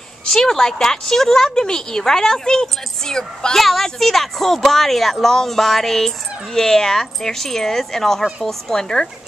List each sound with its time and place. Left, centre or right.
0.3 s speech: centre
3.5 s speech: centre
8.8 s speech: centre